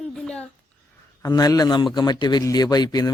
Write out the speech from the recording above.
എന്നാലല്ലേ നമുക്ക് മറ്റേ വലിയ പൈപ്പിൽ നിന്ന്.